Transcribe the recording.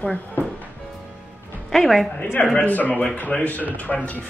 Anyway, I think I read somewhere we're closer to 24.